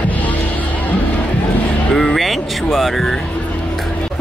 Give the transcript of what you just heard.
Ranch water.